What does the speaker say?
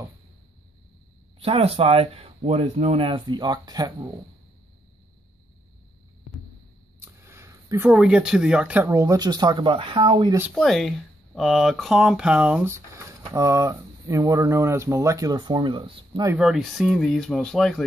satisfy what is known as the octet rule. Before we get to the octet rule, let's just talk about how we display compounds in what are known as molecular formulas. Now, you've already seen these most likely.